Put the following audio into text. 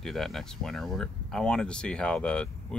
Do that next winter. I wanted to see how the,